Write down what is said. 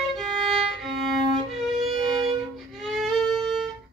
(no speech)